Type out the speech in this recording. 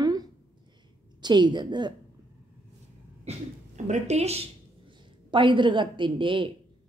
ചെയ്തത്. ബ്രിട്ടീഷ് പൈതൃകത്തിന്റെ.